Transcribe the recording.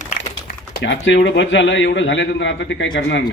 की आजचं एवढं बस झालं, एवढं झाल्यानंतर आता ते काही करणार नाही.